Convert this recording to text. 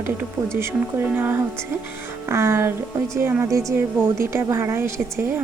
একটু পজিশন করে নেওয়া হচ্ছে। আর ওই যে আমাদের যে বৌদিটা ভাড়া এসেছে।